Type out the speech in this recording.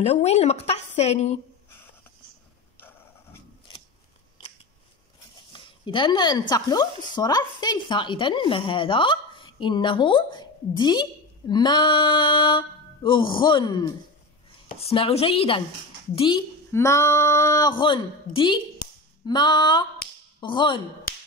نلون المقطع الثاني. إذا ننتقل للصورة الثالثة. إذا ما هذا؟ إنه دماغ. اسمعوا جيدا، دماغ، دماغ.